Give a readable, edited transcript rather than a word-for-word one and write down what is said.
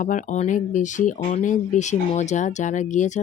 আবার অনেক বেশি অনেক বেশি মজা। যারা গিয়েছেন।